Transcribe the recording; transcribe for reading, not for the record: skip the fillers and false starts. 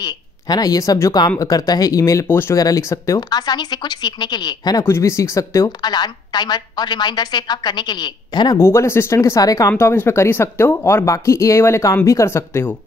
है ना, ये सब जो काम करता है, ईमेल पोस्ट वगैरह लिख सकते हो, आसानी से कुछ सीखने के लिए, है ना, कुछ भी सीख सकते हो, अलार्म, टाइमर और reminder set up करने के लिए, है ना। गूगल असिस्टेंट के सारे काम तो आप इसमें कर ही सकते हो और बाकी एआई वाले काम भी कर सकते हो।